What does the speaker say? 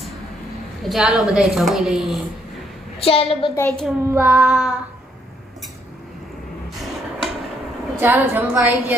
તો ચાલો બધા જમી લઈએ. ચાલો બધા જમવા. ચાલો જમવા આવી ગયા.